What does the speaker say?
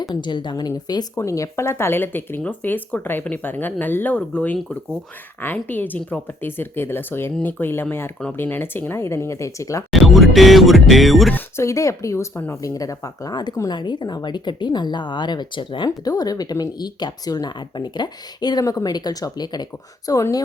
Gel தாங்க. நீங்கள் ஃபேஸ்க்கோ நீங்கள் எப்போல்லாம் தலையில் தேய்க்கிறீங்களோ ஃபேஸ்க்கோ ட்ரை பண்ணி பாருங்கள். நல்ல ஒரு க்ளோயிங் கொடுக்கும். Anti ageing properties இருக்குது இதில். ஸோ என்றைக்கும் இளமையாக இருக்கணும் அப்படின்னு நினச்சிங்கன்னா இதை நீங்கள் தேய்ச்சிக்கலாம். உருட்டு உருட்டு உருட்டு. ஸோ இதை எப்படி யூஸ் பண்ணணும் அப்படிங்கிறத பார்க்கலாம். அதுக்கு முன்னாடி இதை நான் வடிகட்டி நல்லா ஆற வச்சிடுறேன். இது ஒரு vitamin E capsule நான் ஆட் பண்ணிக்கிறேன். இது நமக்கு மெடிக்கல் ஷாப்லேயே கிடைக்கும். ஸோ ஒன்றே.